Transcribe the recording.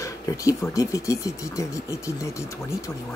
13, 14, 15, 16, 17, 18, 19, 20, 21.